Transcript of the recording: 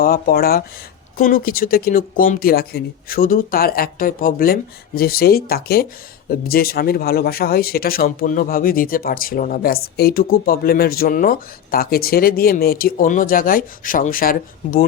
পড়া কোনো কিছুতে কোনো কমতি রাখেনি। শুধু তার একটাই প্রবলেম যে সেই তাকে যে স্বামীর ভালোবাসা হয় সেটা সম্পূর্ণভাবে দিতে পারছিল না, ব্যাস এইটুকু প্রবলেমের জন্য তাকে ছেড়ে দিয়ে মেয়েটি অন্য জায়গায় সংসার।